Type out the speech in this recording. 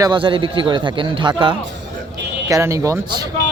বাজারে বিক্রি করে থাকেন ঢাকা, কেরানীগঞ্জ।